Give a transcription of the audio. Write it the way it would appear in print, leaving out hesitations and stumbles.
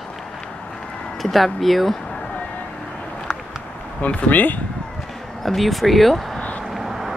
Look at that view. One for me? A view for you.